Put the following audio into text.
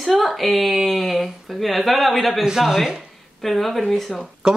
Pues mira, esto no lo hubiera pensado, ¿eh? Perdón, permiso. ¿Cómo?